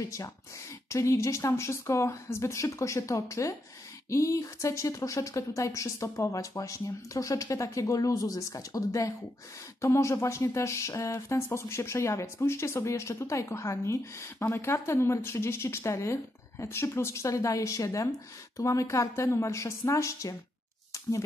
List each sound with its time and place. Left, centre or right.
0.0 s speech: left
9.8 s speech: left